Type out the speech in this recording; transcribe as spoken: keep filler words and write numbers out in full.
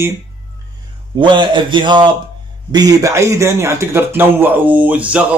والذهاب به بعيدا، يعني تقدر تنوع وتزغط.